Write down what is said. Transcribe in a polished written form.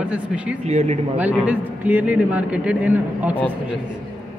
Species, clearly demarcated. While it is clearly demarcated in Ox species.